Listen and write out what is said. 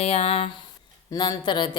नंतर.